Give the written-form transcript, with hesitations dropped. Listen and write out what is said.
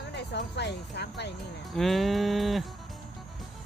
มันได้สองไฟสามไฟนี่แหละ เออ